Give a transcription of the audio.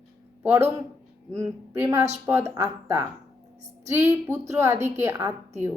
পরম প্রেমাস্পদ আত্মা, স্ত্রী পুত্র আদিকে আত্মীয়।